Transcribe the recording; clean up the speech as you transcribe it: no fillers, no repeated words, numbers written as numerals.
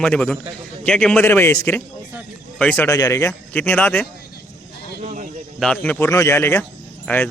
मध्ये मधून क्या किंमत है रे भैया इसकी रे? 65,000 है क्या? कितने दांत है? दांत में पूर्ण हो जाए क्या?